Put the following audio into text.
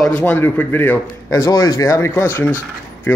I just wanted to do a quick video. As always, if you have any questions, feel